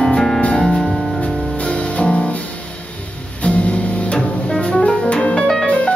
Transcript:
(no speech)